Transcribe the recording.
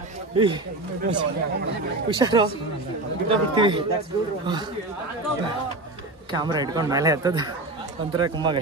ಹುಷಾರು, ಬಿಡ್ತೀವಿ. ಕ್ಯಾಮ್ರಾ ಇಟ್ಕೊಂಡು ಮೇಲೆ ಹತ್ತೋದು ಒಂಥರ ತುಂಬ.